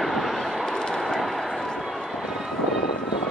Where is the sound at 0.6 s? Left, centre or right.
Centre.